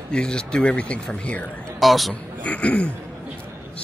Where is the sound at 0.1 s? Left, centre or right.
Centre.